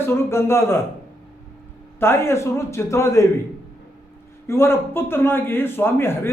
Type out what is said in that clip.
ಹೆಸರು ಗಂಗಾಧರ್, ತಾಯಿ ಹೆಸರು ಚಿತ್ರಾದೇವಿ. ಇವರ ಪುತ್ರನಾಗಿ ಸ್ವಾಮಿ ಹರಿ.